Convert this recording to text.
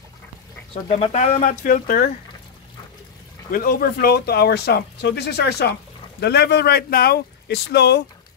So the Matalamat filter will overflow to our sump. So this is our sump. The level right now is low.